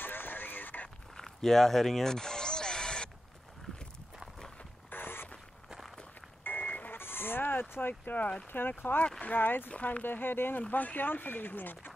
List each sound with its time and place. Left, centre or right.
0.0 s radio: left
1.1 s music: centre
3.7 s a sound: centre
4.9 s a sound: left
6.4 s reversing beeps: left
7.0 s sheep: left
8.5 s speech: left
9.7 s speech: left
10.0 s speech: left